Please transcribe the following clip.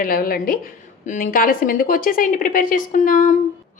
Level అండి. ఇంకా ఆలస్యం ఎందుకు, వచ్చేసేయండి, ప్రిపేర్ చేసుకుందాం.